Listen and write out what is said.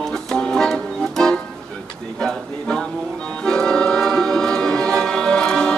Je t'ai gardé dans mon cœur.